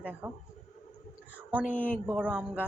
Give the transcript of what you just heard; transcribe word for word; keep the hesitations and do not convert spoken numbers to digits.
দেখো, অনেক বড় আম গাছ।